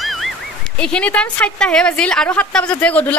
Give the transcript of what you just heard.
এইখিনি টাইম 4টাহে বাজিল আৰু 7টা বজাতহে গধূলা।